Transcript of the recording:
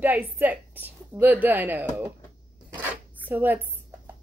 Dissect the dino. So let's